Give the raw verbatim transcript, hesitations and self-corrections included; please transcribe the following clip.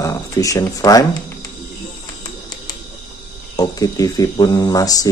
Vision Prime. Oke T V pun masih.